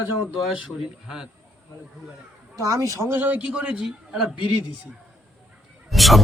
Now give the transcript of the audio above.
আছে আমার দয়ার শরীর। হ্যাঁ। তো আমি সঙ্গে সঙ্গে কি করেছি, একটা বিড়ি দিছি।